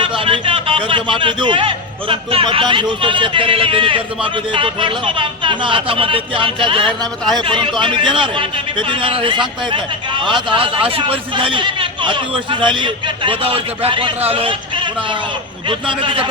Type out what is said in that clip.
आम्ही कर्जमाफी देऊ, परंतु मतदान घेऊन तर शेतकऱ्याला त्यांनी कर्जमाफी द्यायचं ठरलं. पुन्हा आता म्हणते की आमच्या जाहीरनाम्यात आहे, परंतु आम्ही देणार आहे. कधी देणार हे सांगता येत नाही. आज आज अशी परिस्थिती झाली, अतिवृष्टी झाली, गोदावरीचं बॅकवॉटर आलं, पुन्हा दुधना नदीचं.